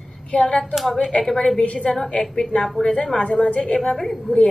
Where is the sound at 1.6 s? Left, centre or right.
Left.